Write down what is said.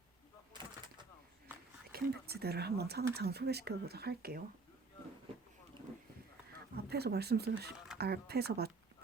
캔 배지들을 한번 차근차근 소개시켜 보도록 할게요. 앞에서